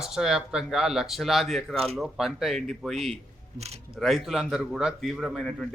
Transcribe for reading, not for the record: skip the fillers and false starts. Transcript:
రాష్ట్ర వ్యాప్తంగా లక్షలాది ఎకరాల్లో పంట ఎండిపోయి రైతులందరూ కూడా తీవ్రమైనటువంటి